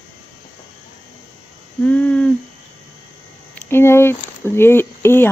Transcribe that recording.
Энэ